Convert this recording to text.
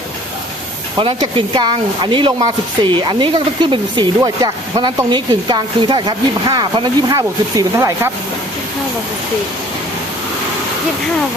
เพราะฉะนั้นจากกึ่งกลาง อันนี้ลงมา 14 อันนี้ก็ต้องขึ้นเป็น 14 ด้วยจากเพราะฉะนั้นตรงนี้กึ่งกลางคือเท่าไหร่ครับ 25 เพราะฉะนั้น 25บวก14 เป็นเท่าไหร่ครับ 25บวก14 25